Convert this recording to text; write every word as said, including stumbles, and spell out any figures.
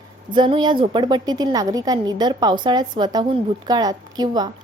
जणू या झोपडपट्टीतील नागरिकांनी दर पावसाळ्यात स्वतःहून भूतकाळात किंवा.